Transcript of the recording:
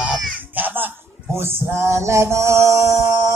Kama busra lana.